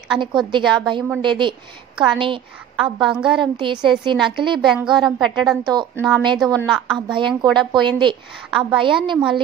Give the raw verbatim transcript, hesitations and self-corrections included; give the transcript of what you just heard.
అని కొద్దిగా భయం ఉండేది. కానీ ఆ బంగారం తీసేసి నకిలీ బంగారం పెట్టడంతో నా మీద ఉన్న ఆ భయం కూడా పోయింది. ఆ భయాన్ని మళ్ళీ.